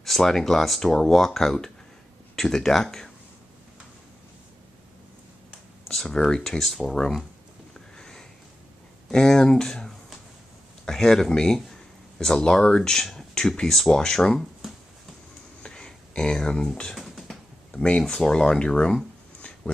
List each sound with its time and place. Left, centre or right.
0.0 s speech: centre
5.9 s speech: centre
8.0 s sniff: centre
9.1 s speech: centre
15.6 s a sound: centre
16.9 s music: centre
17.6 s speech: left